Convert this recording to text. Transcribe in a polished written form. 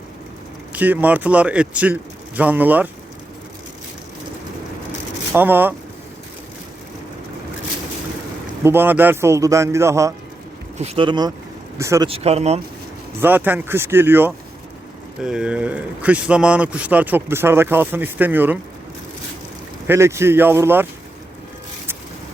Ki martılar etçil canlılar. Ama bu bana ders oldu. Ben bir daha kuşlarımı dışarı çıkarmam. Zaten kış geliyor. Kış zamanı kuşlar çok dışarıda kalsın istemiyorum. Hele ki yavrular.